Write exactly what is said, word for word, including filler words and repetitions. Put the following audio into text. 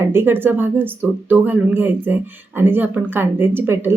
दांडीकडचा भाग असतो तो घालून घ्यायचा आहे आणि जे आपण कांद्याची पेटल.